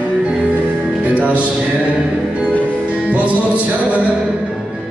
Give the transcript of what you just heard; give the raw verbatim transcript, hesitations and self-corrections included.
Pytasz mnie, po co chciałem?